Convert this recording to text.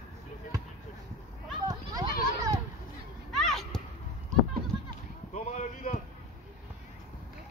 Komm, Mario, wieder.